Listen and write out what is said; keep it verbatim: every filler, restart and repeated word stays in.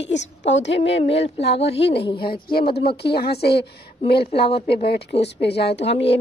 इस पौधे में मेल फ्लावर ही नहीं है, ये मधुमक्खी यहाँ से मेल फ्लावर पे बैठ के उस पे जाए, तो हम ये।